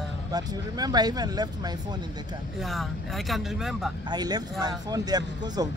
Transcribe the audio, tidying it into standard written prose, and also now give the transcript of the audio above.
But you remember I even left my phone in the car. Yeah, I can remember. I left my phone there because of